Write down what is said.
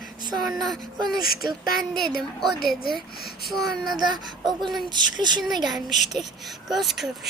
Sonra konuştuk. Ben dedim, o dedi. Sonra da okulun çıkışına gelmiştik. Göz kırpıştık.